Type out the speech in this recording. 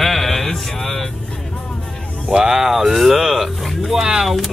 Wow, look. Wow.